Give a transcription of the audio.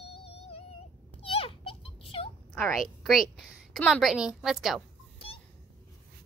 Yeah, I think so. All right, great. Come on, Brittany. Let's go.